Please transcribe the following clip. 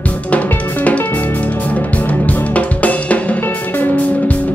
(no speech)